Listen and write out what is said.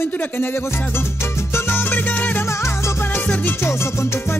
Aventura que nadie ha gozado. Tu nombre que era amado para ser dichoso con tu falta.